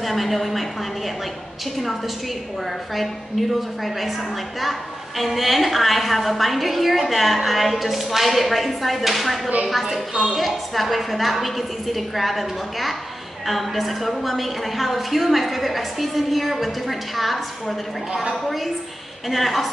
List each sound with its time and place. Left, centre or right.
0.0 s a woman's voice: centre
2.9 s a woman's voice: centre
19.2 s a woman's voice: centre